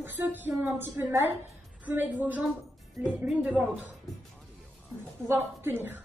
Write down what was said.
Pour ceux qui ont un petit peu de mal, vous pouvez mettre vos jambes l'une devant l'autre pour pouvoir tenir.